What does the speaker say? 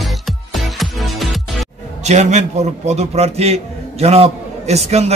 Chairman পদপ্রার্থী জনাব ইস্কান্দার।